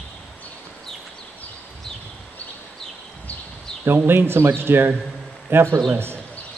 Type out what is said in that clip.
Don't lean so much, Jared. Effortless.